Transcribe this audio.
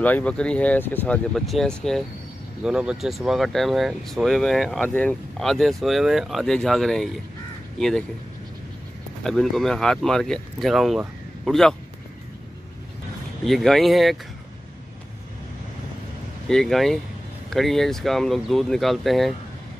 लाई बकरी है, इसके साथ ये बच्चे हैं, इसके दोनों बच्चे सुबह का टाइम है, सोए हुए हैं, आधे आधे सोए हुए हैं, आधे जाग रहे हैं। ये देखें, अब इनको मैं हाथ मार के जगाऊंगा, उठ जाओ। ये गाय है एक, ये गाय खड़ी है जिसका हम लोग दूध निकालते हैं।